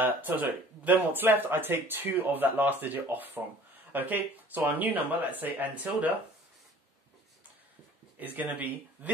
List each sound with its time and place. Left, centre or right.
0.0 s speech: right
8.2 s speech: right